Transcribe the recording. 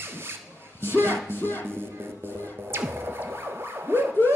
Check.